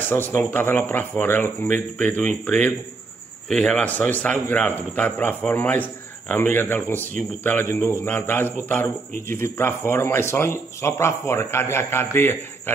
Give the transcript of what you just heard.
Senão botava ela para fora. Ela com medo de perder o emprego, fez relação e saiu grávida. Botaram para fora, mas a amiga dela conseguiu botar ela de novo na DAS, botaram o indivíduo para fora, mas só para fora. Cadê a cadeia?